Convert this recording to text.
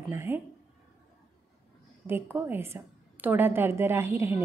है। देखो ऐसा थोड़ा दरदरा ही रहने।